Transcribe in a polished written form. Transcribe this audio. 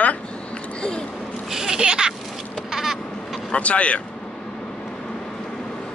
Wat zei je?